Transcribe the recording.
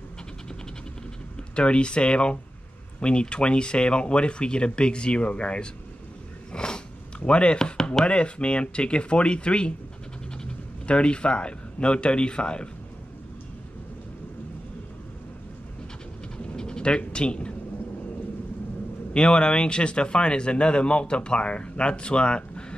37. We need 27. What if we get a big zero, guys? What if, man? Ticket 43. 35. No 35. 13. You know what I'm anxious to find is another multiplier. That's what.